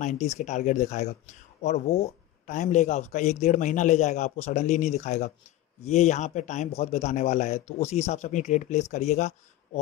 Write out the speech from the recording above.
90s के target दिखाएगा और वो टाइम लेगा, उसका 1-1.5 महीना ले जाएगा, आपको सडनली नहीं दिखाएगा। ये यहाँ पे टाइम बहुत बिताने वाला है, तो उसी हिसाब से अपनी ट्रेड प्लेस करिएगा।